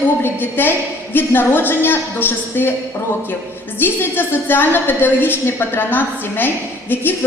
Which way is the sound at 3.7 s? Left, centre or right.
Left.